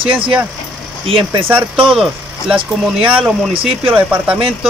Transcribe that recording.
Conciencia y empezar todos, las comunidades, los municipios, los departamentos.